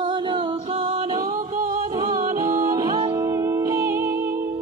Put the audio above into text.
Kanak Dhan ধান্যে।